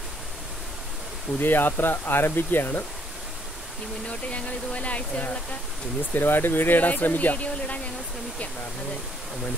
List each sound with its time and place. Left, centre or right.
1.4 s speech: left
4.1 s speech: left
6.1 s speech: left